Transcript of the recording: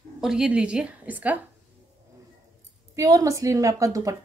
और ये लीजिए इसका प्योर मसलिन में आपका दुपट्टा।